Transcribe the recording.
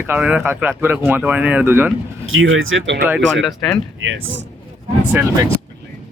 কারণ এরা কালকে রাত্রিবেলা ঘুমাতে পারেনি এরা দুজন। কি হয়েছে তোমরা Try to understand. Yes, self.